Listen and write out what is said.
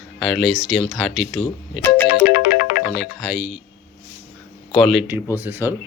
আর হলো STM32, এটাতে অনেক হাই কোয়ালিটির প্রসেসর।